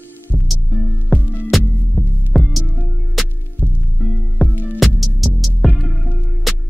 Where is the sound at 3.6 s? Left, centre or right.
Right.